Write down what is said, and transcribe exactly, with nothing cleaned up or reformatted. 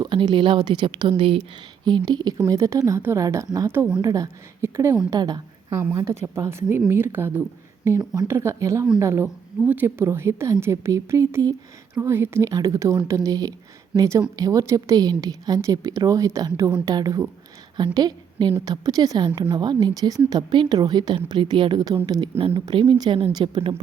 అని లీలావతి చెప్తుంది. ఏంటి, ఇక మీదట నాతో రాడా, నాతో ఉండడా, ఇక్కడే ఉంటాడా? ఆ మాట చెప్పాల్సింది మీరు కాదు, నేను ఒంటరిగా ఎలా ఉండాలో నువ్వు చెప్పు రోహిత్ అని చెప్పి ప్రీతి రోహిత్ని అడుగుతూ ఉంటుంది. నిజం ఎవరు చెప్తే ఏంటి అని చెప్పి రోహిత్ అంటూ ఉంటాడు. అంటే నేను తప్పు చేశాను అంటున్నావా? నేను చేసిన తప్పేంటి రోహిత్ అని ప్రీతి అడుగుతూ ఉంటుంది. నన్ను ప్రేమించానని చెప్పినప్పుడు.